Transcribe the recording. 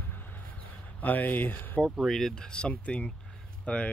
I incorporated something that I